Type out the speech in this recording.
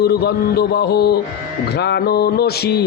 দুর্গন্ধবহ ঘ্রাণনসি।